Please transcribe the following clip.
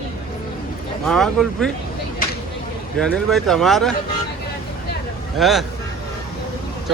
માવા ગુલ્ફી. ડેનિલભાઈ, તમારે? હે?